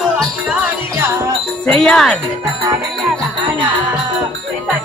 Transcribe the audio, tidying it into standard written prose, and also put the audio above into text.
செய்யார்.